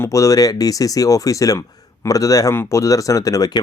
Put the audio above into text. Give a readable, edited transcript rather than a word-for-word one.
30 വരെ DCC ഓഫീസിലും മൃതദേഹം പൊതുദർശനത്തിന് വയ്ക്കും.